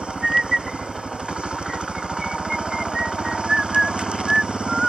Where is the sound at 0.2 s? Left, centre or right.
Right.